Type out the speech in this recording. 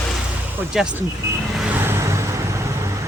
వచ్చేస్తుంది.